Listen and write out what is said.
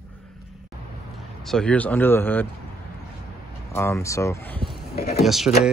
So here's under the hood. So yesterday